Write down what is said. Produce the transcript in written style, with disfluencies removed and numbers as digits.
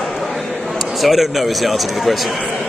So I don't know is the answer to the question.